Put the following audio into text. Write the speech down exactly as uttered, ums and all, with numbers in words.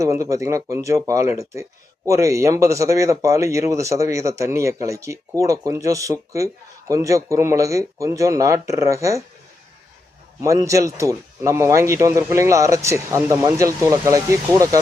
வந்து பார்த்திங்கன்னா கொஞ்சம் பால் எடுத்து ஒரு எண்பது சதவீத பால், இருபது சதவீத தண்ணியை கலக்கி கூட கொஞ்சம் சுக்கு, கொஞ்சம் குருமிளகு, கொஞ்சம் நாட்டு ரக மஞ்சள் தூள் நம்ம வாங்கிட்டு வந்திருக்கோம் இல்லைங்களா, அரைச்சி அந்த மஞ்சள் தூளை கலக்கி கூட.